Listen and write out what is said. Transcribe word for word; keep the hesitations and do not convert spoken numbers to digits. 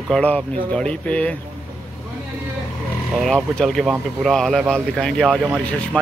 खड़ा अपनी इस गाड़ी पे और आपको चल के वहाँ पे पूरा हाल अहवाल दिखाएंगे। आज हमारी शशमा।